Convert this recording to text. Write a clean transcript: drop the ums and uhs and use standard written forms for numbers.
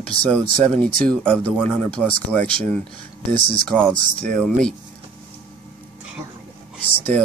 Episode 72 of the 100 Plus Collection. This is called Stale Meat. Horrible.